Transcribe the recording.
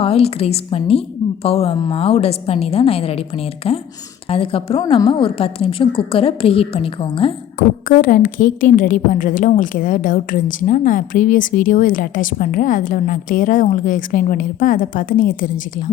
Oil grease பண்ணி மாவு dust பண்ணி தான் நான் இதை ரெடி பண்ணியிருக்கேன். அதுக்கப்புறம் நம்ம ஒரு 10 நிமிஷம் குக்கரை ப்ரீஹீட் பண்ணிக்கோங்க. Cooker and cake tin ready பண்ணுறதுல உங்களுக்கு ஏதாவது டவுட் இருந்துச்சுன்னா நான் ப்ரீவியஸ் வீடியோவை இதில் அட்டாச் பண்ணுறேன். அதில் நான் கிளியராக உங்களுக்கு எக்ஸ்பிளைன் பண்ணியிருப்பேன். அதை பார்த்து நீங்கள் தெரிஞ்சுக்கலாம்.